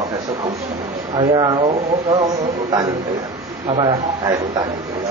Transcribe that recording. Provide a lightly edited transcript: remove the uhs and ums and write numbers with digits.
係縮好重。係啊，我好大年紀啦。係咪啊？係好大年紀啦。